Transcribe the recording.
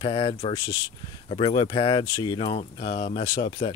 pad versus a Brillo pad so you don't mess up that